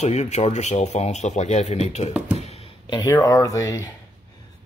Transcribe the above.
So you can charge your cell phone, stuff like that if you need to. And here are the